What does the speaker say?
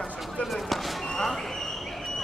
Huh?